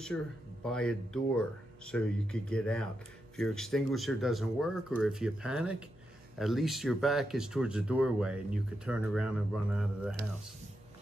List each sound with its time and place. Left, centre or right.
0.1 s speech: centre